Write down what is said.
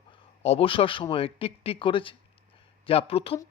অবসর সময়ে টিকটিক করেছে, যা প্রথম।